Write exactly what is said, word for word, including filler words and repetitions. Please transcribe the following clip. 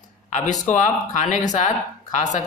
अब इसको आप खाने के साथ खा सकते।